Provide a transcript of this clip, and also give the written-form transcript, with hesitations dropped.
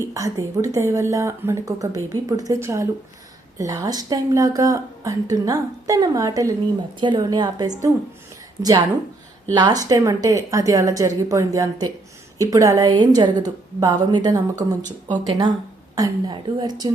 ఆ దేవుడి దయ వల్ల మనకు ఒక బేబీ పుడితే చాలు, లాస్ట్ టైం లాగా అంటున్నా తన మాటలని మధ్యలోనే ఆపేస్తూ, జాను, లాస్ట్ టైం అంటే అది అలా జరిగిపోయింది అంతే, ఇప్పుడు అలా ఏం జరగదు, బావ మీద నమ్మకం ఉంచు, ఓకేనా అన్నాడు అర్జున్.